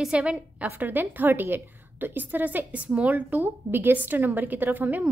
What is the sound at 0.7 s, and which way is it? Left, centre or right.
A woman's voice, right.